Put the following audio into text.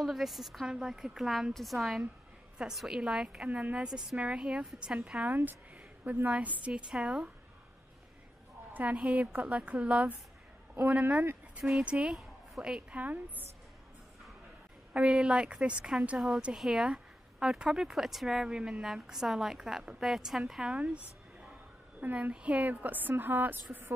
All of this is kind of like a glam design, if that's what you like. And then there's this mirror here for £10 with nice detail. Down here you've got like a love ornament 3D for £8. I really like this candle holder here. I would probably put a terrarium in there because I like that, but they're £10. And then here you've got some hearts for